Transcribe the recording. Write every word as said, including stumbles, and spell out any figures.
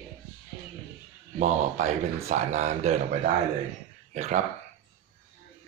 มองออกไปเป็นสระน้ำเดินออกไปได้เลยนะครับ